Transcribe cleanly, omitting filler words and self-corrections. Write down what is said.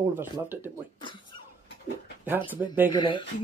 All of us loved it, didn't we? The hat's a bit big, isn't it?